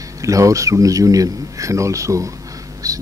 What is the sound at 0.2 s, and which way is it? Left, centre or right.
Speech, right.